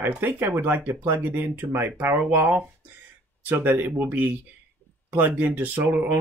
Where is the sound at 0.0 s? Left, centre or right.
Right.